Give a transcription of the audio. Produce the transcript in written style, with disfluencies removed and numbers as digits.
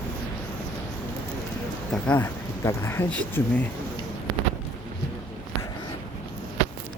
이따가 1시쯤에.